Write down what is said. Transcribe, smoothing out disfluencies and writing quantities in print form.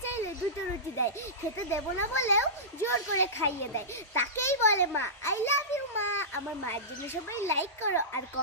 চাইলে দুটো রুটি দেয়, খেতে দেবো না বলেও জোর করে খাইয়ে দেয়, তাকেই বলে মা। I love you মা। আমার মায়ের জন্য সবাই লাইক করো আর।